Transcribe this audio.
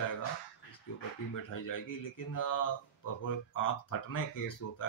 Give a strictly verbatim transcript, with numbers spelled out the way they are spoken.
जाएगा, इसके ऊपर टीम बैठाई जाएगी। लेकिन आंत फटने केस होता है।